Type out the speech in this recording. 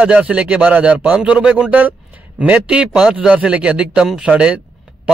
से लेके 12,500 रुपए कुंटल। मेथी 5,000 से लेके अधिकतम साढ़े।